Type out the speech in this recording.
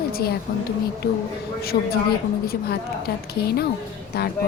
যে এখন তুমি একটু সবজি দিয়ে কোনো কিছু ভাত টাত খেয়ে নাও, তারপর।